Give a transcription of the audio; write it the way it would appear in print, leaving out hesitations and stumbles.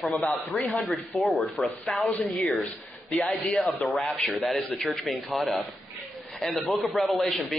From about 300 forward, for 1,000 years, the idea of the rapture, that is the church being caught up, and the book of Revelation being